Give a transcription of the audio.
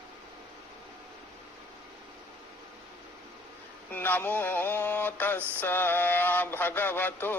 Namo tassa bhagavato.